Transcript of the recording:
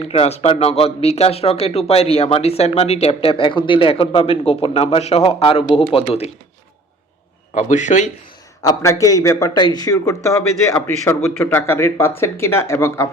Transfer, Nagad, bKash, Rocket, Upay, Ria money, send money, tap tap, এখন দিলে এখন পাবেন, গোপন নাম্বার সহ আরও বহু পদ্ধতি। অবশ্যই আপনাকে এই ব্যাপারটা ইনশিওর করতে হবে যে আপনি সর্বোচ্চ টাকার রেট পাচ্ছেন কিনা এবং।